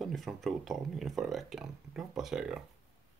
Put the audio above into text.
Ifrån provtagningen i förra veckan. Det hoppas jag ju.